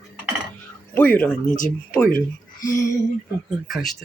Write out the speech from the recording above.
Buyur anneciğim, buyurun. Kaçtı.